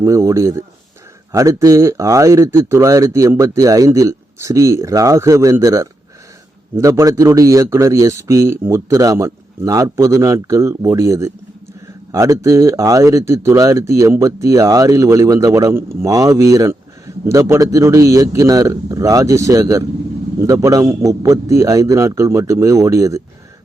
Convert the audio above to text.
ஓடியது. அடுத்து 1985இல் ஸ்ரீ ராகவேந்திரர். இந்த படத்தினுடைய இயக்குனர் SP Muthuraman. 40 நாட்கள் ஓடியது. அடுத்து 1986இல் வெளிவந்த படம் மாவீரன். இந்த படத்தினுடைய இயக்குனர் ராஜசேகர். இந்த படம் 35 நாட்கள் மட்டுமே ஓடியது.